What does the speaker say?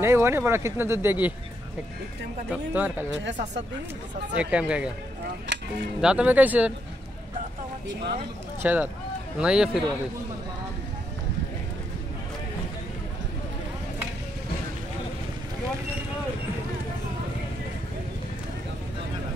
नहीं, वो नहीं बोला कितना दूध देगी। एक टाइम का देंगे। तुम्हारे का 6-7 7 देंगे। एक टाइम का क्या? दांतों में कैसे? 6 दांत नहीं है फिर अभी।